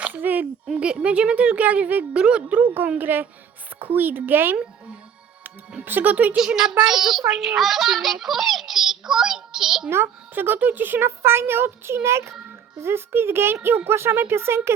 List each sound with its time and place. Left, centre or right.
0.0 s a sound: right
0.7 s a woman's voice: centre
3.0 s a child's voice: right
4.5 s a woman's voice: centre
5.8 s a child's voice: right
6.3 s a child's voice: centre
9.9 s a child's voice: right